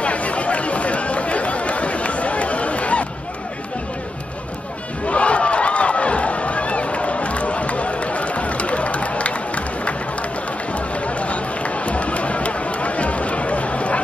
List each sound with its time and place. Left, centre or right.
0.0 s chatter: left
5.0 s a sound: left
10.7 s run: left